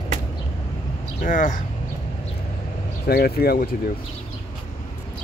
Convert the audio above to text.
So I gotta figure out what to do.